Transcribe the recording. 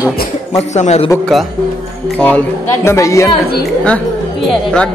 ಮಸ್ತ್ ಸಮಯ ಬೊಕ್ಕ ಆಲ್. ನಮ್ಮೆ ಈ.